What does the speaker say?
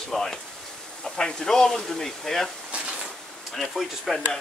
Line. I painted all underneath here, and if we just bend down.